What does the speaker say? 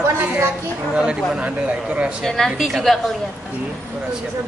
Laki-laki. Tinggalnya di mana adalah itu rahasia. Ya, nanti juga kelihatan. Itu rahasia.